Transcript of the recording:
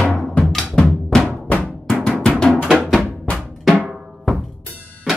(no speech)